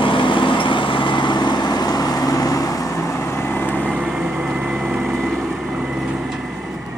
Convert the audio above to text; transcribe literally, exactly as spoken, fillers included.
(no speech)